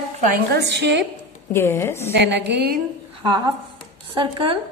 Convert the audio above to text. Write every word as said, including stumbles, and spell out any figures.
Triangle shape. Yes. Then again half circle.